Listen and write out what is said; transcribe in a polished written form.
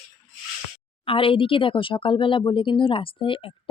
আর এদিকে দেখো সকালবেলা বলে কিন্তু রাস্তায় একটা।